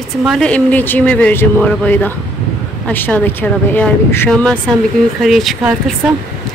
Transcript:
İhtimalle Emineciğime vereceğim o arabayı da. Aşağıdaki arabayı. Eğer bir üşenmezsem bir gün yukarıya çıkartırsam.